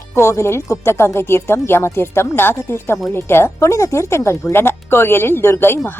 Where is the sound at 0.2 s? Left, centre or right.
Left.